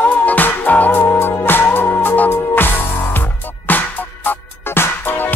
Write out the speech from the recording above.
(no speech)